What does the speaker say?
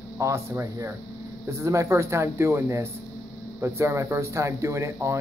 Awesome right here. This isn't my first time doing this, but sorry, my first time doing it on